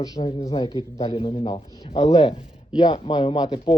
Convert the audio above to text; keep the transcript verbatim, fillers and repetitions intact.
Навіть не знаю, який тут далі номінал. Але я маю мати.